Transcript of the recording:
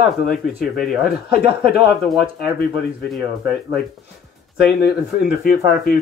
Have to link me to your video. I don't have to watch everybody's video about, like, saying in the far future.